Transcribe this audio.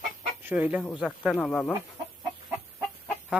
Şöyle uzaktan alalım.